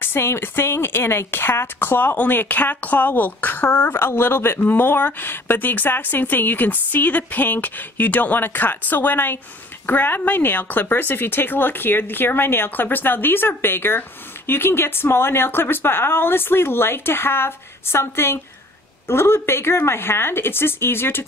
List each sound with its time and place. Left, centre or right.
0.0 s a woman's voice: left